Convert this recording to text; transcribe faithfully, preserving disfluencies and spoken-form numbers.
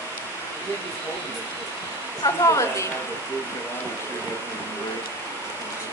I think you told me this, but the people How tall is he? that have the big.